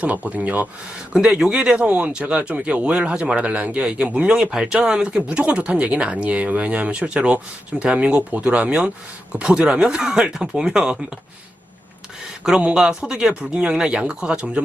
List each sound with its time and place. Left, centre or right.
0.0 s speech: centre
1.1 s speech: centre
12.5 s speech: centre